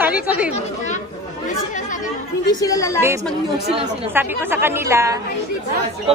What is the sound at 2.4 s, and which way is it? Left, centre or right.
Speech, centre.